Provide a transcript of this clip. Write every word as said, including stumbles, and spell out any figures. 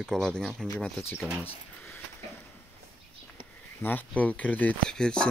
Yuk oladigan xunji mototsiklimiz. Naqd pul, kredit, pensiya.